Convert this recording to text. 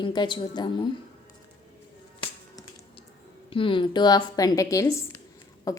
ఇంకా చూద్దాము. Two of pentacles.